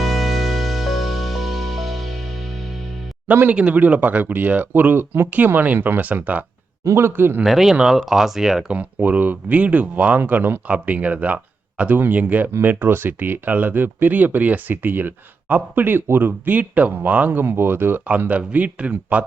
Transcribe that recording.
நம்ம இன்னைக்கு இந்த வீடியோவில் பார்க்கக்கூடிய ஒரு முக்கியமான இன்ஃபர்மேஷன் தான். உங்களுக்கு நிறைய நாள் ஆசையாக இருக்கும் ஒரு வீடு வாங்கணும் அப்படிங்கிறது தான். அதுவும் எங்கே மெட்ரோ சிட்டி அல்லது பெரிய பெரிய சிட்டியில். அப்படி ஒரு வீட்டை வாங்கும்போது அந்த வீட்டின்